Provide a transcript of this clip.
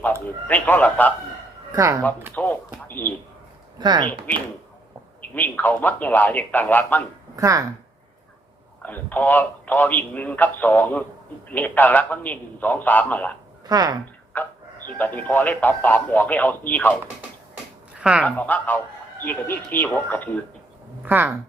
บัดนี้ในโทรศัพท์ ค่ะ ว่าโทรอีก ค่ะ เลขวิ่ง วิ่งเขามัดในหลายเลขตั้งรักมัน ค่ะ พอวิ่งหนึ่งกับสองเลขตั้งรักมันมีหนึ่งสองสามมาละ ค่ะ ครับที่บัดนี้พอเลขตัดสามออกได้เอาสี่เขา ค่ะ มาเขามาเขาสี่กับที่สี่หกก็ถือ ค่ะ